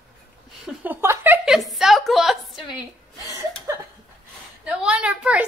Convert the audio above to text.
Why are you so close to me? No wonder.